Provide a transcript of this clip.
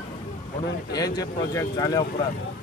म्हणून हे जे प्रोजेक्ट जाल्या उपरांत.